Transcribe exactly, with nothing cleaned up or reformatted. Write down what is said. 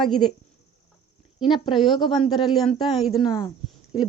ಆಗಿದೆ. ಇನ್ನು ಪ್ರಯೋಗವೊಂದರಲ್ಲಿ ಅಂತ ಇದನ್ನು ಇಲ್ಲಿ.